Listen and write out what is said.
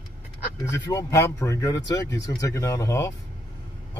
Is if you want pampering, go to Turkey. It's going to take an hour and a half.